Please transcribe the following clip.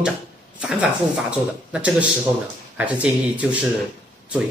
长，反反复复发作的，那这个时候呢，还是建议就是做一。